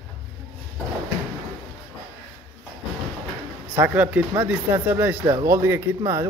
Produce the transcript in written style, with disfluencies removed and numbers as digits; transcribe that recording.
Sakrab ketma, distansiya bilan ishla. Oldiga ketma.